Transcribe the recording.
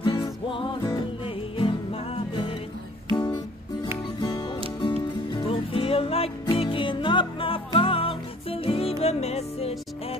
Just wanna lay in my bed. Don't feel like picking up my phone, so leave a message at